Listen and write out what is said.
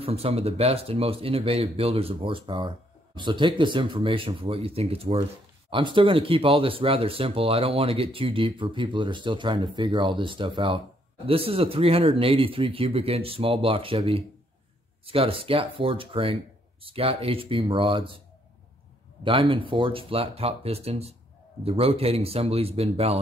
From some of the best and most innovative builders of horsepower. So take this information for what you think it's worth. I'm still going to keep all this rather simple. I don't want to get too deep for people that are still trying to figure all this stuff out. This is a 383 cubic inch small block Chevy. It's got a Scat forged crank, Scat H-beam rods, diamond forged flat top pistons. The rotating assembly's been balanced.